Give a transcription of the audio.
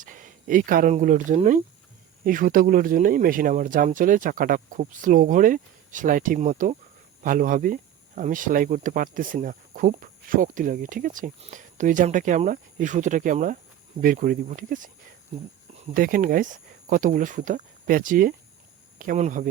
এই কারণগুলোর জন্যই, এই সুতাগুলোর জন্যই মেশিন আমার জাম চলে, চাকাটা খুব স্লো ঘোরে, সেলাই ঠিক মতো ভালোভাবে আমি সেলাই করতে পারতেছি না, খুব শক্তি লাগে, ঠিক আছে। তো এই জামটাকে আমরা, এই সুতোটাকে আমরা বের করে দিব, ঠিক আছে। দেখেন গাইস কতগুলো সুতা পেঁচিয়ে কেমনভাবে।